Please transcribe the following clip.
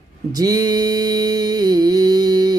Gym.